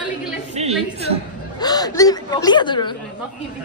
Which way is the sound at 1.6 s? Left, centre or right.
Centre.